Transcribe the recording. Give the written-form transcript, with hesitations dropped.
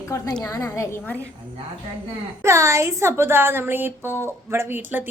ഞാൻ ആരാ മാറിയ ഗായ്സ്. അപ്പോൾ ഇതാ നമ്മളിപ്പോ ഇവിടെ വീട്ടിലെത്തി.